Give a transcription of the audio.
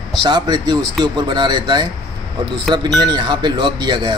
Shaft रहती है उसके ऊपर बना रहता है और दूसरा पिनियन यहाँ पे लॉक दिया गया।